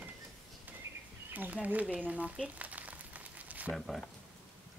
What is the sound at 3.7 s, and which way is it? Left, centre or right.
Speech, centre.